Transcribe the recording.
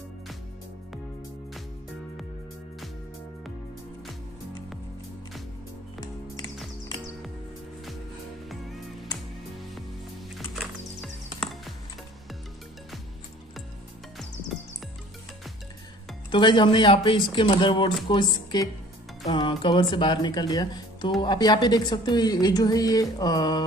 तो गाइस हमने यहाँ पे इसके मदरबोर्ड को इसके कवर से बाहर निकाल लिया। तो आप यहाँ पे देख सकते हो ये जो है ये